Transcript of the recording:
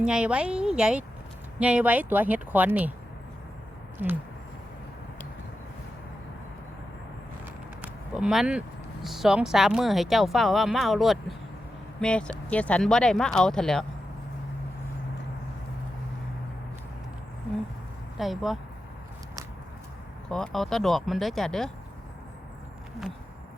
ใหญ่ไว ใหญ่ ใหญ่ไวตั๋วเห็ดขอนนี่ ประมาณ 2-3 มื้อให้เจ้าฟ้าวว่ามาเอาโลด แม่เจสันบ่ได้มาเอาเถอะแหล้ว ได้บ่ ขอเอาแต่ดอกมันเด้อจ้ะเด้อ